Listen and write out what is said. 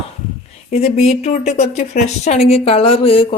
ഇത് ബീട്രൂട്ട് കുറച്ച് ഫ്രഷ് ആണെങ്കിൽ കളറ്.